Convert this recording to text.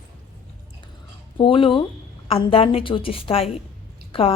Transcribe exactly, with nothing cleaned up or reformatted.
పూలు అందాన్ని సూచిస్తాయి.